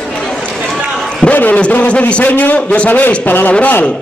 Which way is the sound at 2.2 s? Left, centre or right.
Left.